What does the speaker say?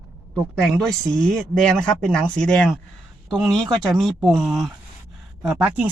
ตกแต่งด้วยสีแดงนะครับ เป็นหนังสีแดง ตรงนี้ก็จะมีปุ่ม parking.